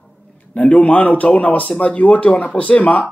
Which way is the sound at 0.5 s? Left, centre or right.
Left.